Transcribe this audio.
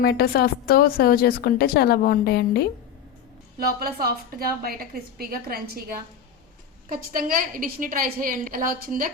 Tomato సాస్తో serve చేసుకుంటే చాలా బాగుంటాయండి. లోపల సాఫ్ట్గా, బయట క్రిస్పీగా, క్రంచీగా. ఖచ్చితంగా ఈ డిష్ని ట్రై చేయండి. ఎలా వచ్చిందో.